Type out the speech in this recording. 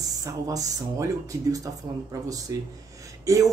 Salvação. Olha o que Deus está falando para você. Eu